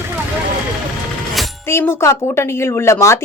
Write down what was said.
திமுக கூட்டணியில் உள்ள ம.